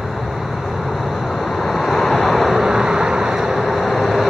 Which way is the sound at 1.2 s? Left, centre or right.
Centre.